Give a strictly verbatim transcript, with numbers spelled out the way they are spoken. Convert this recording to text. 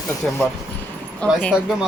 একটা chamber, price থাকবে।